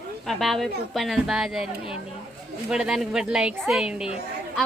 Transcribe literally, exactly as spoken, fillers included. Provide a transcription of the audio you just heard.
మా బాబాయ్ పప్పన్నాలు బాగా జరిగినాయండి. ఇప్పుడు దానికి బట్టి లైక్స్ చేయండి.